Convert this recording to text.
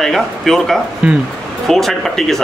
आएगा प्योर का, four side पट्टी के साथ।